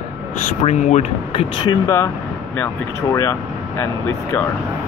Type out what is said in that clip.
Springwood, Katoomba, Mount Victoria and Lithgow.